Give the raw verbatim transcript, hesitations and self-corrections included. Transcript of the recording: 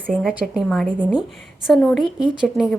ಶೇಂಗಾ ಚಟ್ನಿ ಮಾಡಿದ್ದೀನಿ. ಸೊ ನೋಡಿ, ಈ ಚಟ್ನಿಗೆ.